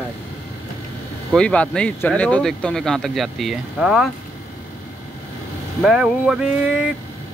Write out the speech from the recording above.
कोई बात नहीं, चलने दो, देखता हूँ मैं कहाँ तक जाती है। हाँ, मैं हूँ अभी।